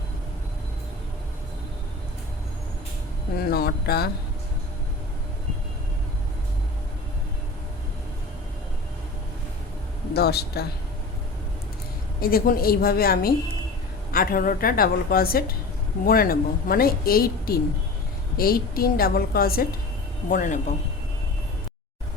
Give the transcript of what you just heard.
9টা, 10টা। এই দেখুন, এইভাবে আমি 18টা ডাবল ক্রসেট বুনে নেব, মানে 18 ডাবল ক্রসেট বুনে নেব।